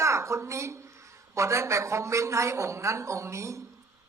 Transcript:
คนนี้ บ่ได้ไปคอมเมนต์ให้องค์นั้นองค์นี้